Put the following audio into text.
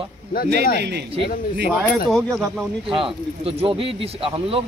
नहीं, नहीं, नहीं, ठीक। आए तो हो गया धरना उन्हीं के। हाँ, तो जो भी हम लोग।